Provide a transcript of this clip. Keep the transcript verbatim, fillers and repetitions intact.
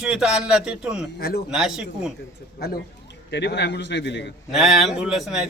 पिशवीत आणला तिथून नाशिकहून. हॅलो. त्यांनी पण ॲम्ब्युलन्स नाही दिली का? नाही, ॲम्ब्युलन्स नाही.